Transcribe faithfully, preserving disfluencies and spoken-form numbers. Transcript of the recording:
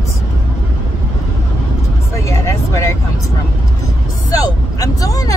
So yeah, that's where that comes from. So I'm doing